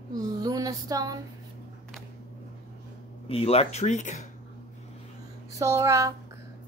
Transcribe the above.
Lunastone. Electric. Solrock.